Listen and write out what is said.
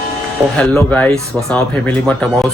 તો hello guys, Vasava ફેમિલીમાં તમારું.